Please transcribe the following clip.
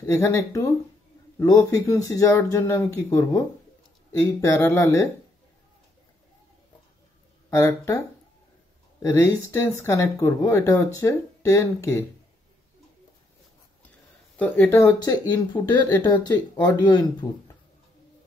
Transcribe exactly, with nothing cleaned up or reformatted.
এখানে একটু low frequency যাওয়ার জন্য আমি কি করব, এই প্যারালালে আর একটা রেজিস্ট্যান্স কানেক্ট করব, এটা হচ্ছে টেন কে। তো এটা হচ্ছে ইনপুটের, এটা হচ্ছে অডিও ইনপুট।